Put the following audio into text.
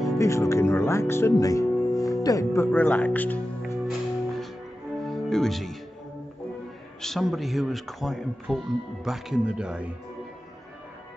He's looking relaxed, isn't he? Dead but relaxed. Who is he? Somebody who was quite important back in the day.